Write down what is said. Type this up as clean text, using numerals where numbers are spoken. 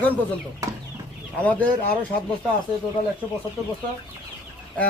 এখন পর্যন্ত আমাদের আরও 7 বস্তা আছে, টোটাল 175 বস্তা।